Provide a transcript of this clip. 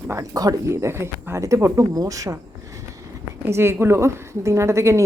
বাড়ি ঘরে গিয়ে দেখাই, বাড়িতে বড্ড মশা। এই যে এগুলো দিনহাটা থেকে নিয়ে।